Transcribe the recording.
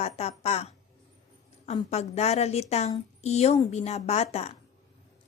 Bata pa. Ang pagdaralitang iyong binabata.